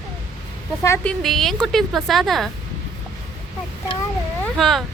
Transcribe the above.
ಪ್ರಸಾದ ತಿಂದಿ? ಏನ್ ಕೊಟ್ಟಿದ್ ಪ್ರಸಾದ? ಹಾ.